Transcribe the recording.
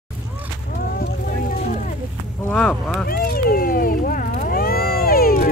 Oh wow! Wow. Hey. Wow.